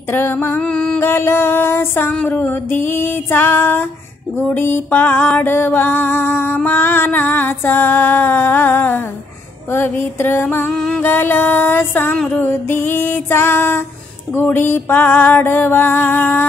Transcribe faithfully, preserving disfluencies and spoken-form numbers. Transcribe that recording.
मंगल समृद्धीचा गुढीपाडवा मानाचा. पवित्र मंगल समृद्धीचा गुढीपाडवा.